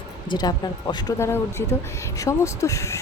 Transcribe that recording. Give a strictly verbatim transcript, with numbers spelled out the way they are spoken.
যেটা আপনার কষ্ট দ্বারা অর্জিত। সমস্ত।